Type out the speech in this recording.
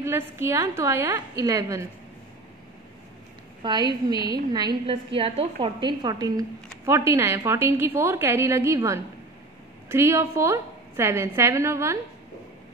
Plus किया तो आया 11। 5 में 9 प्लस किया तो 14, 14, 14 आया। 14 की 4 कैरी लगी 1, 3 और 4 7, 7 और 1।